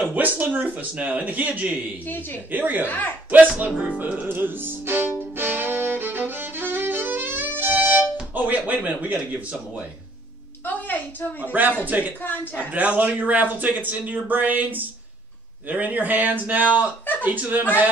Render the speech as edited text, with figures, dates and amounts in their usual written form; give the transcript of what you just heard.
Whistlin' Rufus now in the key of G. Key of G. Here we go. All right. Whistlin' Rufus. Oh, yeah, wait a minute. We got to give something away. Oh, yeah, you told me. A raffle ticket. Contest. I'm downloading your raffle tickets into your brains. They're in your hands now. Each of them has.